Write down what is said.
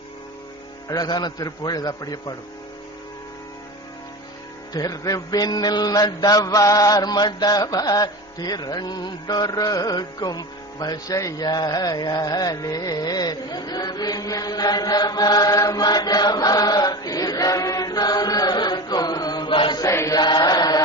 அழகான திருப்புகழ், இதை அப்படியே பாடும். தெருவினில் நடவார் மடவார் திரண்டொருக்கும் வசையாலே. தெருவினில் நடவார் மடவார் திரண்டொருக்கும் வசையாலே.